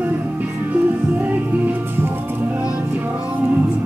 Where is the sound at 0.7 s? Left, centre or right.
Right.